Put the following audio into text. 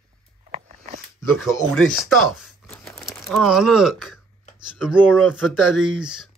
Look at all this stuff. Oh, look. It's Aurora for Daddies.